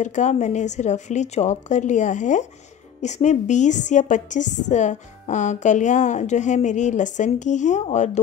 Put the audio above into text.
का मैंने इसे रफली चॉप कर लिया है। इसमें 20 या 25 कलियां जो है मेरी लहसुन की हैं और